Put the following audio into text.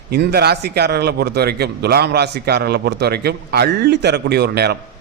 இந்த ராசிக்காரர்களை பொறுத்த வரைக்கும், துலாம் ராசிக்காரர்களை பொறுத்த வரைக்கும் அள்ளி தரக்கூடிய ஒரு நேரம்.